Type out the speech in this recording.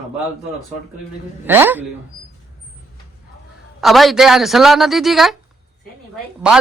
બાલ થોડાક શોર્ટ કરી નાખે. હે? આ ભાઈ, તે આને સલાહ નથી દીધી કાંઈ? બાલ.